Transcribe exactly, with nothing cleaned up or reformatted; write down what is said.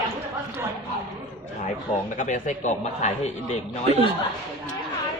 ขายของแล้วก็ไปเอาไส้กรอกมาขายให้เด็กน้อยอีก